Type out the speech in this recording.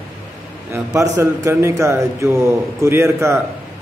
Parcel करने का जो कुरियर का।